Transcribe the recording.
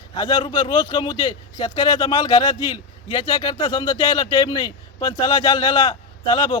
1000 रुपये रोज कमवते, शेतकऱ्याचा माल घरात येईल याच्याकरता समजा द्यायला टाईम नाही, पण चला जालन्याला, चला.